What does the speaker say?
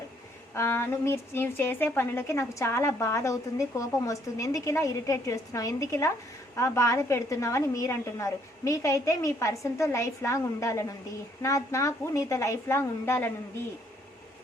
నీవు చేసే పనులకి నాకు చాలా బాధ అవుతుంది, కోపం వస్తుంది, ఎందుకు ఇలా ఇరిటేట్ చేస్తున్నావు, ఎందుకు ఇలా బాధ పెడుతున్నావు అని మీరు అంటున్నారు. మీకైతే మీ పర్సన్తో లైఫ్ లాంగ్ ఉండాలనుంది, నాకు నీతో లైఫ్ లాంగ్ ఉండాలనుంది.